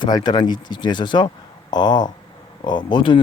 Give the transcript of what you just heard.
발달한 입장에 있어서 모든.